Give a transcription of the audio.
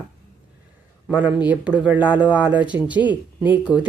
మనం ఎప్పుడు వెళ్ళాలో ఆలోచించి నీకు.